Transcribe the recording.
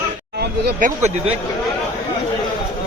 ભેગું કરી દીધું.